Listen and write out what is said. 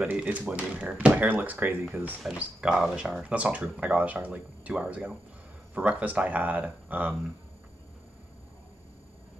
It's your boy Meme here. My hair looks crazy because I just got out of the shower. That's not true. I got out of the shower like 2 hours ago. For breakfast, I had